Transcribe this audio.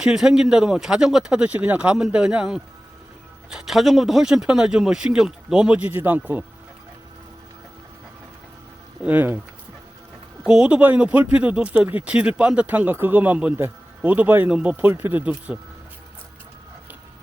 길 생긴 대로 뭐 자전거 타듯이 그냥 가면 돼. 그냥 자전거보다 훨씬 편하지 뭐. 신경 넘어지지도 않고. 예. 그 오토바이는 볼 필요도 없어. 이렇게 길을 반듯한가 그것만 본대. 오토바이는 뭐 볼 필요도 없어.